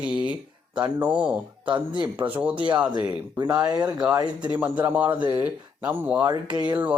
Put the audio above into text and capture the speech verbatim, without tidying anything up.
தன்னோ தந்தி பிரசோதயாது. விநாயகர் காயத்ரி மந்திரமானது நம் வாழ்க்கையில்.